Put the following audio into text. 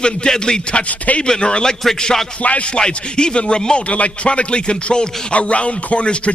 Even deadly touch Tabin or electric shock flashlights, even remote electronically controlled around corners.